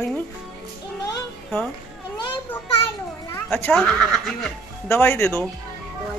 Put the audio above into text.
हाँ, अच्छा, दवाई दे दो।